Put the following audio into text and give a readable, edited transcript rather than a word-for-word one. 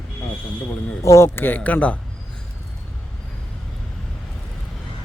തണ്ട് പൊളിഞ്ഞു വരും. ഓക്കെ, കണ്ട.